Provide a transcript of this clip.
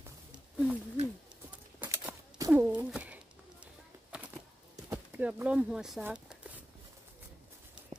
โอ้ย เกือบล้มหัวสัก